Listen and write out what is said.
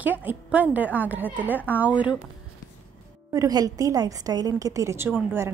എനിക്ക് ഇപ്പം എന്റെ ആഗ്രഹത്തിൽ ആ ഒരു healthy life style എനിക്ക് തിരിച്ചു കൊണ്ടുവരണം.